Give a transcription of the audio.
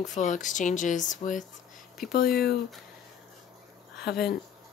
Meaningful exchanges with people you haven't